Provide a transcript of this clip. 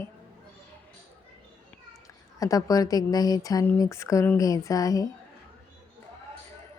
आता परत एकदा हे छान मिक्स करून घ्यायचं आहे.